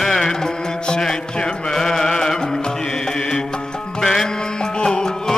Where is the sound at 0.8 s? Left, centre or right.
Centre.